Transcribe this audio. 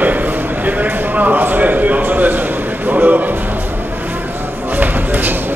Kemur einn svona.